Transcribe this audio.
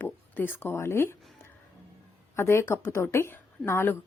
తీసుకోవాలి. అదే కప్పుతోటి 4